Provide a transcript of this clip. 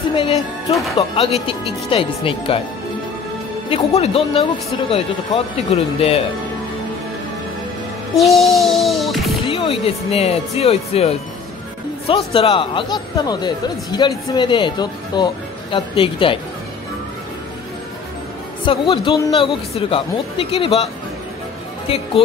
爪でちょっと上げていきたいですね、一回。で、ここでどんな動きするかでちょっと変わってくるんで、おー、強いですね。強い強い。そしたら、上がったので、とりあえず左爪でちょっとやっていきたい。さあ、ここでどんな動きするか。持っていければ、結構。